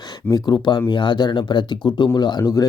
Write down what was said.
మీ కృప, మీ ఆదరణ ప్రతి కుటుంబంలో అనుగ్రహ.